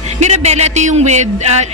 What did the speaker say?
Mirabella, ito yung with